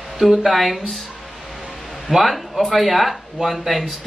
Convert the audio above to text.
2 times 1 o kaya 1 times 2.